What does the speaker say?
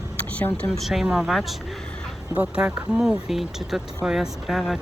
Się tym przejmować, bo tak mówi, czy to twoja sprawa,